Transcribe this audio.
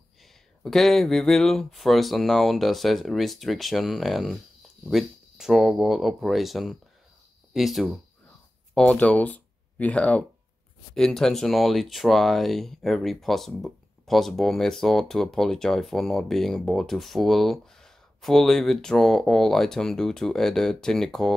Okay, we will first announce the access restriction and withdrawal operation issue. Although we have intentionally tried every possible method to apologize for not being able to fully withdraw all items due to either technical.